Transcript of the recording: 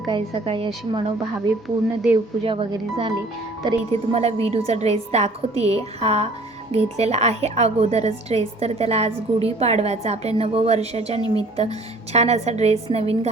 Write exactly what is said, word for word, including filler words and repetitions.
सकाळी सकाळी अशी मनोभावे पूर्ण देवपूजा वगैरे झाली. तर इथे तुम्हाला वीरूचा ड्रेस दाखवते. हा घेतलेला आहे अगोदरच ड्रेस. तर त्याला आज गुढीपाडव्याचा आपल्या नववर्षाच्या निमित्त छान असा ड्रेस नवीन.